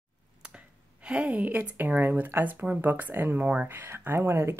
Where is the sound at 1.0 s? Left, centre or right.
Centre.